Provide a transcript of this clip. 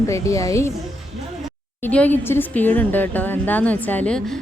റെഡിയായി. വീഡിയോയ്ക്ക് ഇച്ചിരി സ്പീഡുണ്ട് കേട്ടോ. എന്താണെന്ന് വെച്ചാൽ